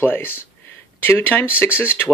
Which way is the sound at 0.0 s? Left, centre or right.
Left.